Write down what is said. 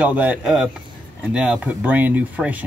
All that up, and then I'll put brand new fresh